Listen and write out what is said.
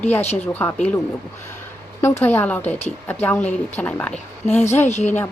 တိယရှင်ဇိုအာဘေးလိုမျိုးနှုတ်ထွက်ရလောက်တဲ့အထိအပြောင်းလဲတွေဖြစ်နိုင်ပါတယ်။နယ်စပ်ရေးနဲ့